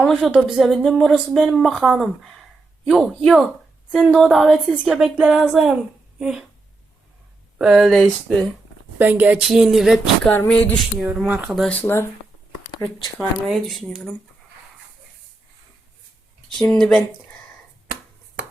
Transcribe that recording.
Yanlış otobüse bindim, burası benim makamım. Yok yok. Senin de o davetsiz köpeklere hazırım. Böyle işte. Ben gerçi yeni web çıkarmayı düşünüyorum arkadaşlar. Web çıkarmayı düşünüyorum. Şimdi ben.